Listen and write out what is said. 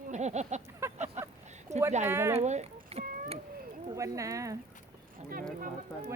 ชุดใหญ่มาเลยเว้ย ครูวรรณา ขาสั้น